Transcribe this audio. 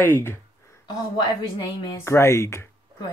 Oh, whatever his name is. Greg.